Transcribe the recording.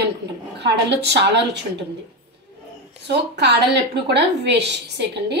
అనుకుంటాం, కాడల్లో చాలా రుచి ఉంటుంది. సో కాడల్ని ఎప్పుడు కూడా వేస్ట్ చేసేయకండి.